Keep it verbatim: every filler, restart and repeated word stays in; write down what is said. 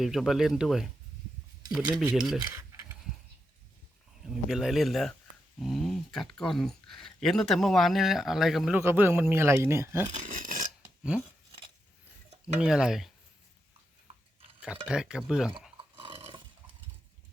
จะมาเล่นด้วย วันนี้ไม่เห็นเลย ไม่เป็นไรเล่นแล้วอืมกัดก้อน เห็นตั้งแต่เมื่อวานนี่นะอะไรก็ไม่รู้กระเบื้องมันมีอะไรเนี่ยฮะ หืม มีอะไร กัดแทะกระเบื้อง